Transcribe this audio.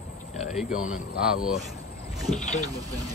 Yeah, he going in the live well.